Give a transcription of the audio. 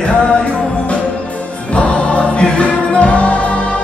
Вновь и вновь.